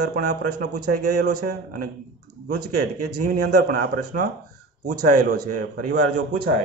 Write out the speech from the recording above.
પણ આ પ્રશ્ન પૂછાઈ ગયેલો છે અને ગુજકેટ કે જીની અંદર પણ આ પ્રશ્ન પૂછાયેલો છે. ફરીવાર જો પૂછાય.